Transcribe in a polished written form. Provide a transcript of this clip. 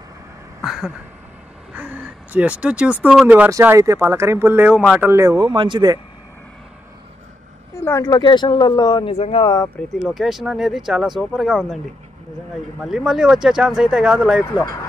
Just చూస్తూ ఉంది వర్ష అయితే, పలకరింపులు లేవు, మాటలు లేవు, మంచిదే. ఇలాంటి లొకేషన్లలో నిజంగా ప్రతి లొకేషన్ అనేది చాలా సూపర్గా ఉందండి. నిజంగా ఇది మళ్ళీ మళ్ళీ వచ్చే ఛాన్స్ అయితే కాదు లైఫ్లో.